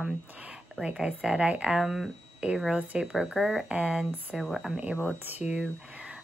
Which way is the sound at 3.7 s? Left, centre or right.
Centre.